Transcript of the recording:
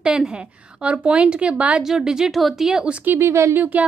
10 है। और पॉइंट के बाद जो डिजिट होती है उसकी भी वैल्यू क्या